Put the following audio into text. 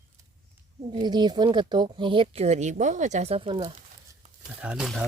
อยู่ดีฝนก็ตกให้เฮ็ดเกิดอีกบ่จ้าสาวฝนว่า ถ้าลุ้นถ้า